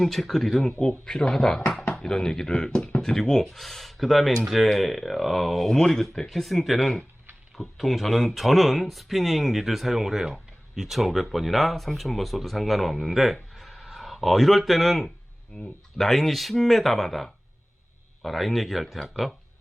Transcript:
체크릴은 꼭 필요하다, 이런 얘기를 드리고, 그 다음에 이제 오모리그 때, 캐스팅 때는 보통 저는 스피닝 릴을 사용을 해요. 2500번이나 3000번 써도 상관은 없는데, 이럴 때는 라인이 10m마다, 라인 얘기할 때 할까?